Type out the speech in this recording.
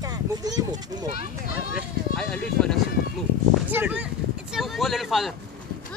Move, move, you move, move more. I'll do it for next one. Move. Move a little. Move a little farther.